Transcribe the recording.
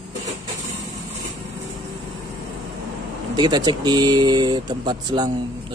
Nanti kita cek di tempat selang.